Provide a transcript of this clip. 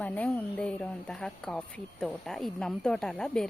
ಮನೆ ಮುಂದೆ ಇರುವಂತಹ ಕಾಫಿ ತೋಟ ಇದು. ನಮ್ಮ ತೋಟ ಅಲ್ಲ, ಬೇರೆ.